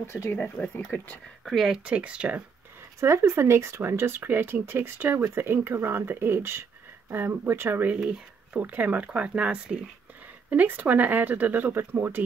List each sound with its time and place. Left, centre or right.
0.0 s speech: left
0.9 s speech: left
1.4 s speech: centre
1.9 s speech: centre
3.0 s speech: right
7.8 s speech: centre; by 12.2 s right